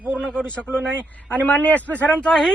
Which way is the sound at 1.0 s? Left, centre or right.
Left.